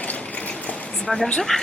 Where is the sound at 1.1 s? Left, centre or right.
Centre.